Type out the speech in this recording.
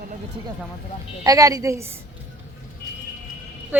ঠিক আছে, আমাদের গাড়ি দেখিস। তো।